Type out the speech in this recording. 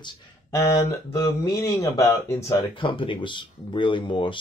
And the meaning about inside a company was really more